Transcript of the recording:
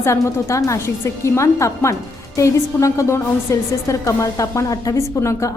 जाणवत होता. नाशिकचे किमान तापमान 23.2 अंश सेल्सिअस तर कमाल तापमान 28.